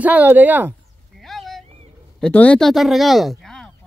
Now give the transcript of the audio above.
De allá. Entonces estas están regadas.